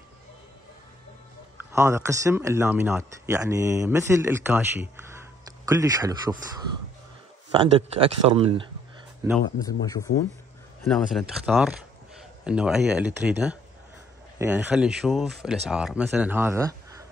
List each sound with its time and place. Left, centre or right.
1.6 s speech: centre
7.5 s speech: centre
9.6 s speech: centre
10.8 s speech: centre